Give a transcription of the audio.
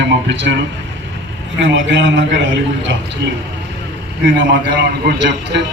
పంపించారు. నేను మధ్యాహ్నం దాకా ర్యాలీ గురించి ఆలోచన లేదు. నిన్న మధ్యాహ్నం అనుకుని చెప్తే.